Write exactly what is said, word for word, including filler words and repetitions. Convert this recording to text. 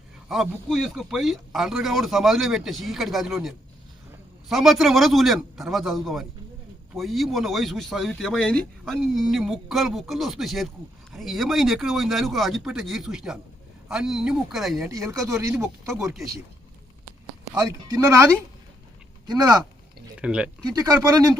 ఆ బుక్కు తీసుకుపోయి under ground సమాధిలో పెట్టిన చీకటి గదిలో నేను సంవత్సరం వరకు చూలేను, తర్వాత చదువుతామని పోయి మొన్న పోయి చూసి చదివితే ఏమైంది, అన్ని ముక్కలు ముక్కలు వస్తున్నాయి చేతికు. అరే ఏమైంది, ఎక్కడ పోయింది అని ఒక అగిపెట్ట గీరి చూసినాను, అన్ని ముక్కలు అయినాయి. అంటే ఎలుక దొరికింది, మొత్తం కొరికేసింది. అది తిన్నదా? అది తిన్నదా? తినలే. తింటే కడపన నేను.